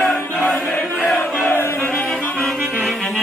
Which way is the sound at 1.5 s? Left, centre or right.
Left.